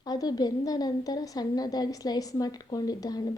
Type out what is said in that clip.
ಅದು ಬೆಂದ ನಂತರ ಸಣ್ಣದಾಗಿ ಸ್ಲೈಸ್ ಮಾಡಿಟ್ಕೊಂಡಿದ್ದ ಹಣ್ಣು.